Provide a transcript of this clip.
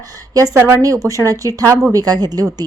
या सर्वांनी उपोषणाची ठाम भूमिका घेतली होती.